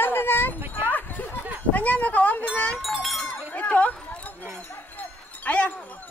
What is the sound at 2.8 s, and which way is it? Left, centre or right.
Wind chime, centre.